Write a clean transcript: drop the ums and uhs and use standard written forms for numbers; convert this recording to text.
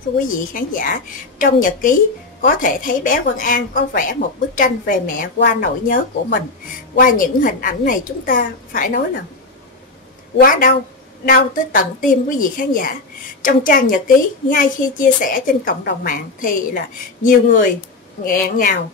Thưa quý vị khán giả, trong nhật ký có thể thấy bé Vân An có vẽ một bức tranh về mẹ qua nỗi nhớ của mình. Qua những hình ảnh này chúng ta phải nói là quá đau, đau tới tận tim quý vị khán giả. Trong trang nhật ký, ngay khi chia sẻ trên cộng đồng mạng thì là nhiều người nghẹn ngào.